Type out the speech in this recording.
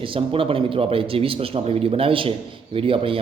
એ સંપૂર્ણપણે મિત્રો, આપણે જે 20 પ્રશ્નો આપણે વિડીયો બનાવી છે, વિડીયો આપણે અહીંયા.